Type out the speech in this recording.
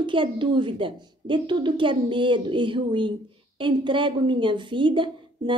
Que é dúvida, de tudo que é medo e ruim. Entrego minha vida.